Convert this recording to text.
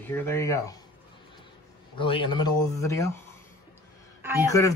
Here, there you go. Really, in the middle of the video? You could have